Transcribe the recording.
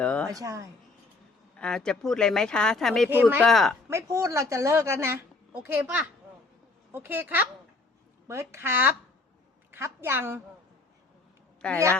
ไม่ใช่ จะพูดอะไรไหมคะ ถ้าไม่พูดก็ ไม่พูดเราจะเลิกแล้วนะ โอเคป่ะ โอเคครับ เบิร์ดครับ ครับยัง แต่ละ